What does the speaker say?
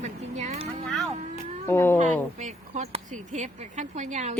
มันกินยาว มันยาว โอ้ ไปฮอดศรีเทพ ไปขั้นพ่อยาว